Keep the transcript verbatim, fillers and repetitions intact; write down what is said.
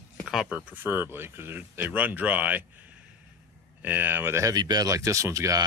Copper preferably, 'cause they run dry. And with a heavy bed like this one's got,